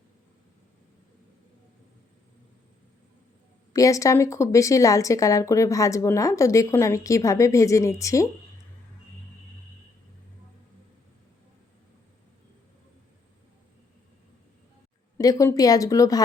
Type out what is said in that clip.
পেঁয়াজটা আমি খুব বেশি লালচে কালার করে ভাজবো না। তো দেখুন আমি কিভাবে ভেজে নিচ্ছি। দেখুন পেঁয়াজগুলো।